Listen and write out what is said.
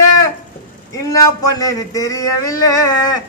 என்ன பண்ணேன்னு தெரியவில்லை.